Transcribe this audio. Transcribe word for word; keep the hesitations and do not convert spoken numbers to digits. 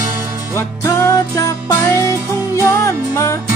ว่าเธอจากไปคงย้อนมา